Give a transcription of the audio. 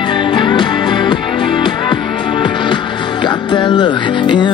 Got that look in.